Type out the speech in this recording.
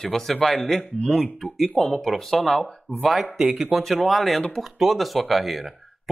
Você vai ler muito e, como profissional, vai ter que continuar lendo por toda a sua carreira.